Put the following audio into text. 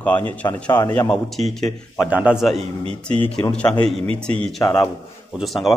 Cane cane y'amabutike badandaza imiti y'ikirundi canke imiti y'icarabu, uzosanga.